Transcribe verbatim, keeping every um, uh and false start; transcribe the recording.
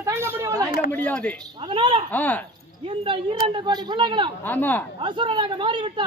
தாங்க முடியவில்லை. தாங்க முடியாது. அதனால இந்த இரண்டு கோடி பிள்ளைகளும் ஆமா அசுரனாக மாறிவிட்டார்.